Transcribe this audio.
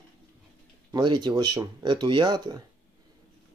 Смотрите, в общем, эту я.